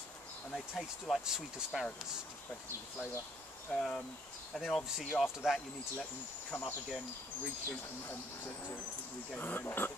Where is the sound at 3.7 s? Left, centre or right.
Centre.